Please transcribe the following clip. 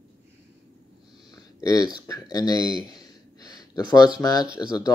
Is in the first match is a